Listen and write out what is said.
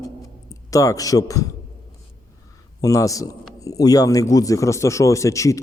Так, щоб у нас уявний гудзик розташовувався чітко.